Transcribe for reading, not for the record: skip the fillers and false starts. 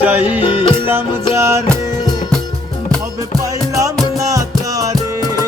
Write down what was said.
চাইলাম যারে, ভবে পাইলাম না তারে।